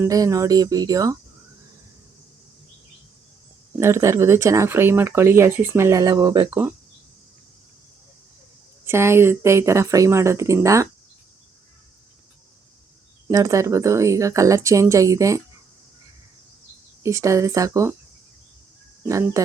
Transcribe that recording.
ಅಂದರೆ ನೋಡಿ ವಿಡಿಯೋ. ನೋಡ್ತಾ ಇರ್ಬೋದು, ಚೆನ್ನಾಗಿ ಫ್ರೈ ಮಾಡ್ಕೊಳ್ಳಿ, ಹಸಿ ಸ್ಮೆಲ್ಲೆಲ್ಲ ಹೋಗಬೇಕು. ಚೆನ್ನಾಗಿರುತ್ತೆ ಈ ಥರ ಫ್ರೈ ಮಾಡೋದ್ರಿಂದ. ನೋಡ್ತಾ ಇರ್ಬೋದು, ಈಗ ಕಲರ್ ಚೇಂಜ್ ಆಗಿದೆ. ಇಷ್ಟಾದರೆ ಸಾಕು. ನಂತರ.